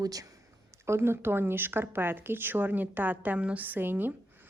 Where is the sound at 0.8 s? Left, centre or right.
Right.